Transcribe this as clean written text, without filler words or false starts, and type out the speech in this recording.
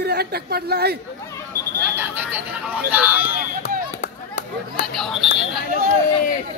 Attack पडलाय.